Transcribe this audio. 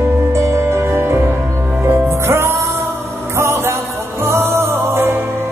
The crowd called out for more.